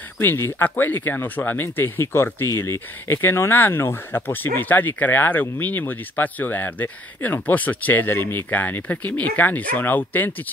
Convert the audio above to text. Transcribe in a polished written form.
Quindi a quelli che hanno solamente i cortili e che non hanno la possibilità di creare un minimo di spazio verde, io non posso cedere i miei cani, perché i miei cani sono autentici.